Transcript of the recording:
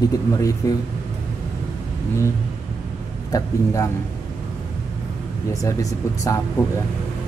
Sedikit mereview ini ikat pinggang, biasa disebut sabuk ya.